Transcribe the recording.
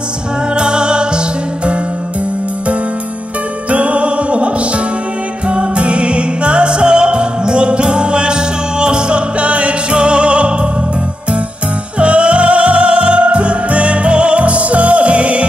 사라질 끝도 없이 겁이 나서 무엇도 할 수 없었다 했죠. 아픈 내 목소리.